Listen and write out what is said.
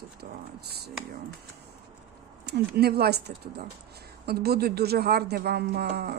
Ситуацію. Не влазьте туди. От будуть дуже гарні вам.